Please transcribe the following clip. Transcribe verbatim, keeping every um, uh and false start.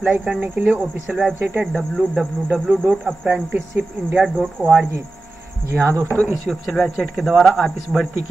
Apply करने के लिए ऑफिशियल वेबसाइट है W W W dot apprenticeship India dot O R G. जी हाँ दोस्तों, इस ऑफिशियल वेबसाइट के द्वारा आप इस भर्ती।